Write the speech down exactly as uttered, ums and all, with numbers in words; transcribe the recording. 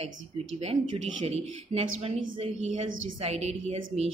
Executive and judiciary. Next one is uh, he has decided, he has mentioned.